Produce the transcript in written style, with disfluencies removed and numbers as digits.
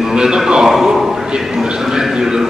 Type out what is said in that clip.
Non è d'accordo, perché onestamente io devo